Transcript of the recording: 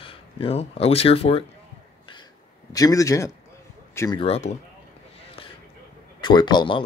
You know, I was here for it. Jimmy the Gent, Jimmy Garoppolo, Troy Polamalu.